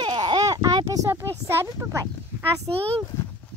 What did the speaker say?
A pessoa percebe, papai. Assim.